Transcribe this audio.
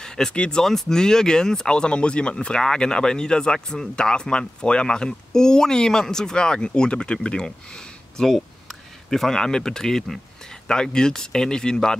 Es geht sonst nirgends, außer man muss jemanden fragen, aber in Niedersachsen darf man Feuer machen, ohne jemanden zu fragen, unter bestimmten Bedingungen. So, wir fangen an mit Betreten. Da gilt es ähnlich wie in Baden.